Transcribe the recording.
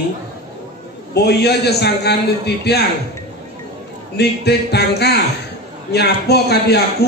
Boya ja sangkaning titiang nigtig tangkah, nyapa kadi aku.